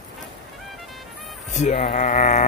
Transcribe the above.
じゃ。